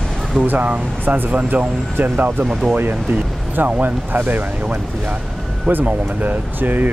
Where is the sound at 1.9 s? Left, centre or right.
Right.